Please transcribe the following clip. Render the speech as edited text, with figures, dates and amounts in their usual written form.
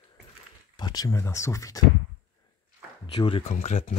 Patrzymy na sufit. Dziury konkretne.